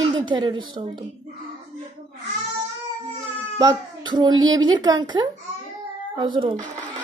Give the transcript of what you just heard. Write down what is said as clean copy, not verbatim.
Şimdi terörist oldum. Bak, trolleyebilir kanka. Hazır ol.